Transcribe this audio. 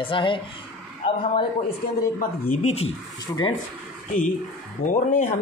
ऐसा है। अब हमारे को इसके अंदर एक बात ये भी थी स्टूडेंट्स कि बोर ने हमें।